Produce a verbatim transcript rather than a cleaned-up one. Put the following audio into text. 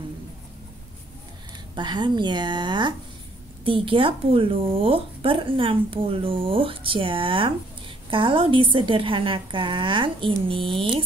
Paham ya? tiga puluh per enam puluh jam. Kalau disederhanakan ini.